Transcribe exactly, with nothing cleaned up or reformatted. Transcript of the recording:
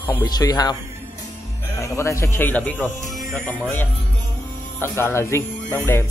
Không bị suy hao. Đấy, các bác thấy sexy là biết rồi, rất là mới nha. Tất cả là zin, bóng đèn.